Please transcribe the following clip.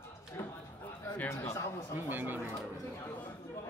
没人哥。嗯，没人哥，没人哥。